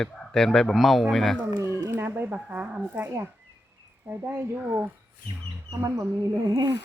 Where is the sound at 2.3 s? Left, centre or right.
Right.